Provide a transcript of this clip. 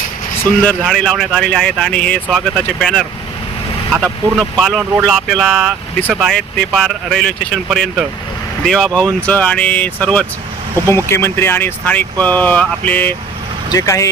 सुंदर झाडे लावण्यात आलेले आहेत आणि हे स्वागताचे बॅनर आता पूर्ण पालवण रोडला आपल्याला दिसत आहेत, ते पार रेल्वे स्टेशनपर्यंत. देवाभाऊंचं आणि सर्वच उपमुख्यमंत्री आणि स्थानिक आपले जे काही.